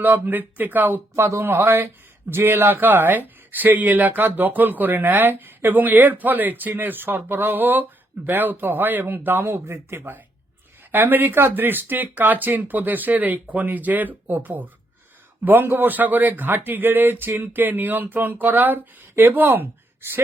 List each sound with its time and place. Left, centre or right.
0.0 s speech: right
1.1 s speech: right